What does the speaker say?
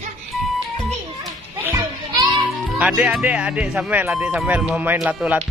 Adik, adik, adik Samuel, adik Samuel mau main lato-lato.